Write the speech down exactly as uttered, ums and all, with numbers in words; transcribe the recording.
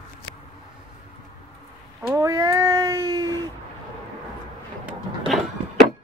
Ojej!